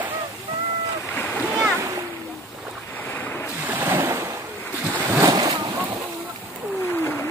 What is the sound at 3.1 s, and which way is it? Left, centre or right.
Ocean, left.